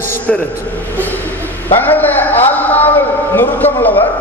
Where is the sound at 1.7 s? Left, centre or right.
Left.